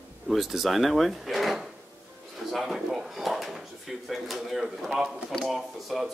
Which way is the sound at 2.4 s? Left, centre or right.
Centre.